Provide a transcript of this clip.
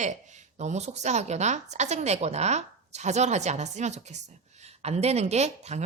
너무 속상하거나 짜증내거나 좌절하지 않았으면 좋겠어요. 안 되는 게 당연.